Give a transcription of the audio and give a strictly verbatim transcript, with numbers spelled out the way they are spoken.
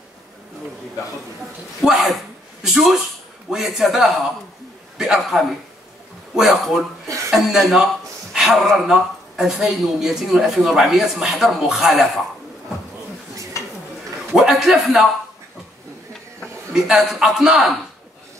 واحد، جوج، ويتباهى بأرقامه ويقول أننا حررنا ألفين ومئتين و ألفين وأربعمئة محضر مخالفة وأتلفنا مئات الأطنان.